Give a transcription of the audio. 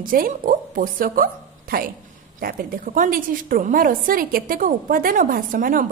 Enzyme ଓ ପୋଷକ ଥାଏ। ତାପରେ ଦେଖ କ'ଣ ଦେଇଛି, ଷ୍ଟ୍ରୋମା ରସରେ କେତେକ ଉପାଦାନ ଭାସମାନ।